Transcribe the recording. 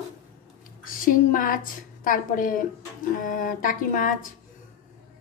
শিং মাছ, তারপরে টাকি মাছ।